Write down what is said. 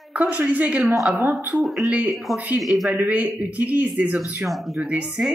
Comme je le disais également avant, tous les profils évalués utilisent des options de décès.